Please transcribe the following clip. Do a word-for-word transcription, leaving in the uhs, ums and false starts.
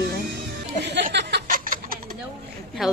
Hello.